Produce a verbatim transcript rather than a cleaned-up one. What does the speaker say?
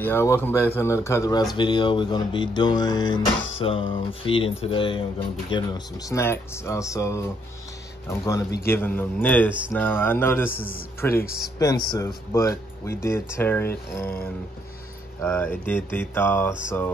Y'all, welcome back to another Cut the Rocks video. We're gonna be doing some feeding today. I'm gonna be giving them some snacks. Also, I'm gonna be giving them this. Now, I know this is pretty expensive, but we did tear it and uh, it did de-thaw, so.